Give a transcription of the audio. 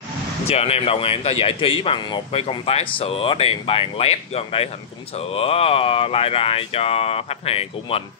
Chào anh em, đầu ngày chúng ta giải trí bằng một cái công tác sửa đèn bàn LED. Gần đây Thịnh cũng sửa lai rai cho khách hàng của mình.